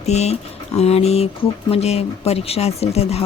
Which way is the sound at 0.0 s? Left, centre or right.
Left.